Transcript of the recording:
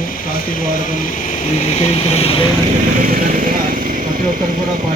Plastic వాడకం నిషేధించడం, అదేవిధంగా చెత్త కూడా ప్రతి ఒక్కరు కూడా.